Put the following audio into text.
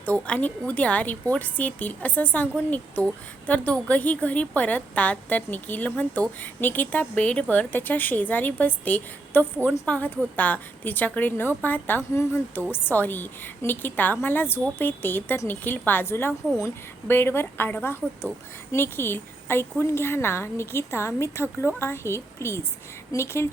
आणि उद्या रिपोर्ट्स येतील असं सांगून निघतो. तर दोघंही घरी परततात. तर निखिल म्हणतो, निकिता बेडवर त्याच्या शेजारी बसते. तो फोन पाहत होता. तिच्याकडे न पाहता हं म्हणतो. सॉरी. निकिता, मला झोप येते. तर निखिल बाजूला होऊन बेडवर आडवा होतो. निखिल, ऐकून घ्या ना. निकिता, मी थकलो आहे, प्लीज. निखिल.